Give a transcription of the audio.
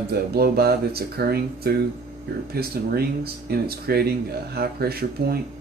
The blowby that's occurring through your piston rings, and it's creating a high pressure point.